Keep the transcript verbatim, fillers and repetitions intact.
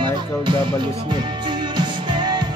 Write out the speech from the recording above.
Michael W. Smith.